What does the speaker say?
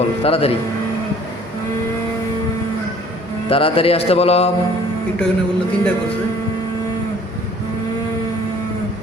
তাড়াতাড়ি তাড়াতাড়ি আসতে বলো। একটু আগে না বললো তিনটা করছে।